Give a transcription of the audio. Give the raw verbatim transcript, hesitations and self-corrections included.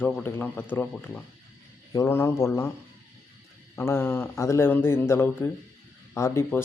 ரூபா போட்டுக்கலாம், பத்து ரூபா போட்டுக்கலாம், எவ்வளோ வேணாலும் போடலாம். ஆனால் அதில் வந்து இந்த அளவுக்கு ஆர்டி போஸ்ட்.